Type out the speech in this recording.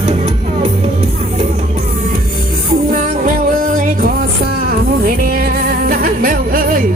นางแมวเอ้ยขอสาวให้เนี่ย นางแมวเอ้ย